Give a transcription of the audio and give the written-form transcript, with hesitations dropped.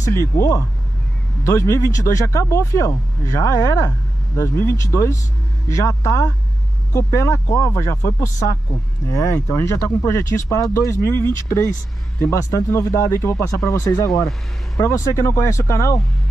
Se ligou? 2022 já acabou, fião. Já era. 2022 já tá com o pé na cova, já foi pro saco. É, então a gente já tá com projetinhos para 2023. Tem bastante novidade aí que eu vou passar para vocês agora. Para você que não conhece o canal,